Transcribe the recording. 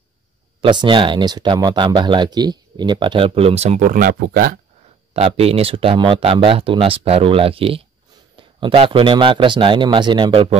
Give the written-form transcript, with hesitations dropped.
Plusnya ini sudah mau tambah lagi. Ini padahal belum sempurna buka, tapi ini sudah mau tambah tunas baru lagi. Untuk aglonema Kresna ini masih nempel